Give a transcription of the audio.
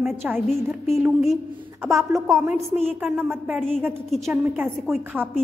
मैं चाय भी इधर पी लूँगी। अब आप लोग कमेंट्स में ये करना मत बैठ जाइएगा कि किचन में कैसे कोई खा पी।